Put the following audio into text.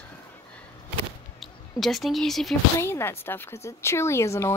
Just in case if you're playing that stuff, because it truly is annoying.